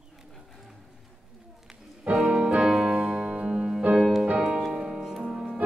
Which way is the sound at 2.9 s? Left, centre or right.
Right.